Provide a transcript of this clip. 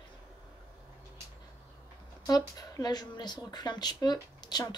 Hop, là je me laisse reculer un petit peu. Tiens.